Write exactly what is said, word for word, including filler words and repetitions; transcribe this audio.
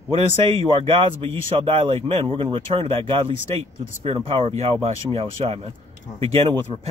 What did it say? You are gods, but ye shall die like men. We're going to return to that godly state through the spirit and power of Yahweh Hashem Yahushai, man. Huh. Beginning with repentance.